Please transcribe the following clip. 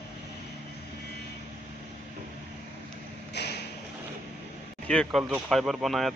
ये कल जो फाइबर बनाया।